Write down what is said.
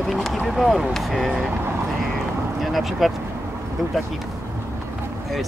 Wyniki wyborów. Na przykład był taki